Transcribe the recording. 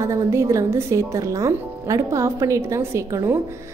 அதை வந்து இதில் வந்து சேர்த்துடலாம். அடுப்பை ஆஃப் பண்ணிட்டு தான் சேர்க்கணும்.